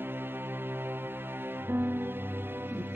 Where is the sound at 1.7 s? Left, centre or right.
Right.